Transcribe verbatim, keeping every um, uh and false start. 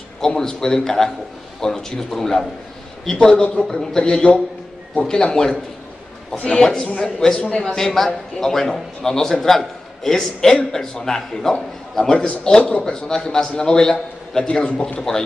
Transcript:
¿Cómo les fue del carajo con los chinos por un lado? Y por el otro preguntaría yo, ¿por qué la muerte? Porque la muerte es, Sí, ese es el, es una, es un el tema central en tema, no bueno, mi novela. no, no central, es el personaje, ¿no? La muerte es otro personaje más en la novela. Platícanos un poquito por ahí.